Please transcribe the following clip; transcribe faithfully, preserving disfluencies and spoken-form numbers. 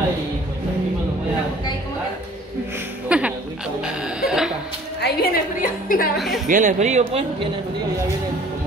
Y pues aquí me lo voy a Ahí viene frío una vez. Viene frío, pues, viene frío, ya viene como.